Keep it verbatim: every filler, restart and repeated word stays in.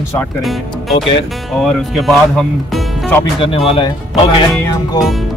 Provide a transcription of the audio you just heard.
Start करेंगे। Okay. और उसके बाद हम शॉपिंग करने वाला है। Okay. नहीं हमको।